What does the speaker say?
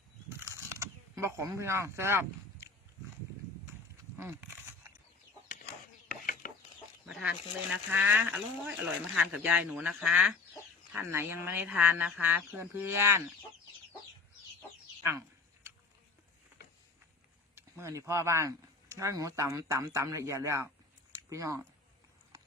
บ่ขมพี่น้องแซ่บ มาทานกันเลยนะคะ อร่อยอร่อยมาทานกับยายหนูนะคะ ท่านไหนยังไม่ได้ทานนะคะ เพื่อนเพื่อนๆ อ้าว เมื่อนี้พ่อบ้านยายหนูตำตำตำละเอียดแล้ว พี่น้อง